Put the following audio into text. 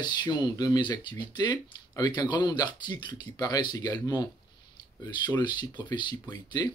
De mes activités, avec un grand nombre d'articles qui paraissent également sur le site prophetie.it.